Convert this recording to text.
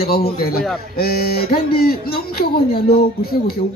Kwabungela. Kanti nomhlokonya lo kuhle kuhle.